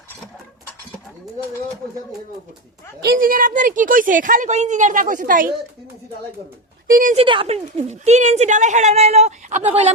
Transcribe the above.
Engineer আপনার কি কইছে? খালি কই ইঞ্জিনিয়ার যা কইছে তাই। 3 ইঞ্চি ঢালাই করবেন। 3 ইঞ্চি আপনি 3 ইঞ্চি ঢালাই হেডা নাইলো আপনার কইলাম।